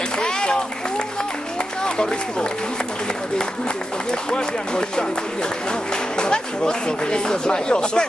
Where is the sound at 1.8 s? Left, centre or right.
Centre.